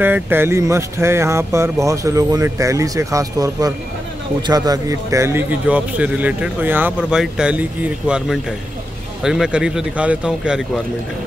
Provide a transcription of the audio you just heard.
Tally must है यहाँ पर। बहुत से लोगों ने टैली से ख़ास तौर पर पूछा था कि टैली की जॉब से रिलेटेड, तो यहाँ पर भाई टैली की रिक्वायरमेंट है। अभी मैं करीब से दिखा देता हूँ क्या रिक्वायरमेंट है।